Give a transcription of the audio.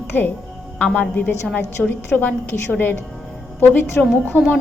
আমার বিবেচনায় চরিত্রবান কিশোরের পবিত্র মুখমণ্ডল।